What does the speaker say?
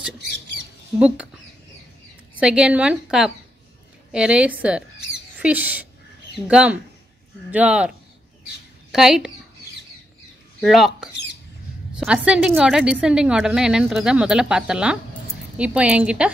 Book, second one cup, eraser, fish, gum, jar, kite, lock. So ascending order, descending ஆர்டர்னா என்னன்றதை முதல்ல பார்த்துடலாம். இப்போ என்கிட்ட